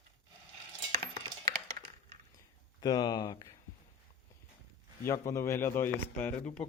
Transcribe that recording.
Так. Як воно виглядає спереду?